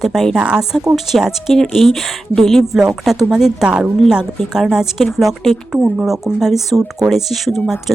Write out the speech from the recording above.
পারি না। আশা করছি আজকের এই ডেলি ভ্লগটা তোমাদের দারুণ লাগবে, কারণ আজকের ভ্লগটা একটু অন্যরকমভাবে শ্যুট করেছি শুধুমাত্র।